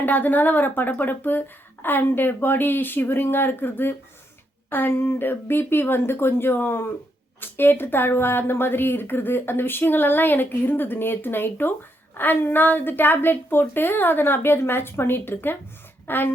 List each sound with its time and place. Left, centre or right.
0.0 s speech: left